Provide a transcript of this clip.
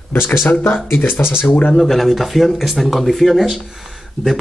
Ves que salta y te estás asegurando que la habitación está en condiciones de